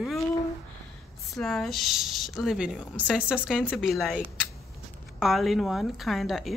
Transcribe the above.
Room slash living room. So it's just going to be like all in one kind of.